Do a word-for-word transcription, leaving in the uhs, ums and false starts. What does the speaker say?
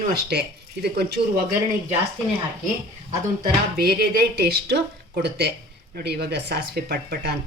ಅಷ್ಟೇ, ಇದಕ್ಕೊಂಚೂರು ಒಗ್ಗರಣೆಗೆ ಜಾಸ್ತಿನೇ ಹಾಕಿ, ಅದೊಂಥರ ಬೇರೆದೇ ಟೇಸ್ಟು ಕೊಡುತ್ತೆ. ನೋಡಿ, ಇವಾಗ ಸಾಸಿವೆ ಪಟ್ಪಟ ಅಂತ.